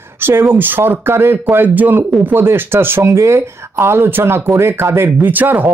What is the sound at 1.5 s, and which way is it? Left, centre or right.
Speech, right.